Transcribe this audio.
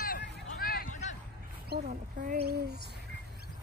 Hold on the prize.